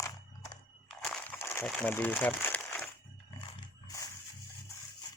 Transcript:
แพ็คมาดีครับ